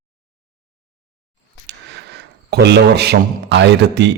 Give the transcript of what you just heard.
കൊല്ലവർഷം 1000.